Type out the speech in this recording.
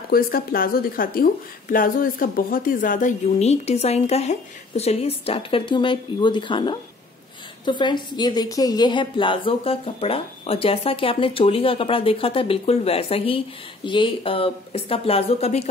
आपको इसका प्लाजो दिखाती हूँ। प्लाजो इसका बहुत ही ज्यादा यूनिक डिजाइन का है। तो चलिए स्टार्ट करती हूँ मैं वो दिखाना। तो फ्रेंड्स ये देखिए, ये है प्लाजो का कपड़ा और जैसा कि आपने चोली का कपड़ा देखा था बिल्कुल वैसा ही ये इसका प्लाजो का भी।